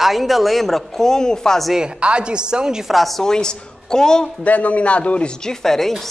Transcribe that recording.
Ainda lembra como fazer adição de frações com denominadores diferentes?